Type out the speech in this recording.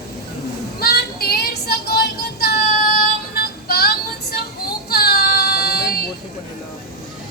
Martir sa Golgotang nagbangon sa hukay.